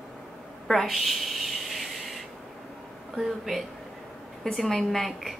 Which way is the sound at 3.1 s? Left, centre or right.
Centre.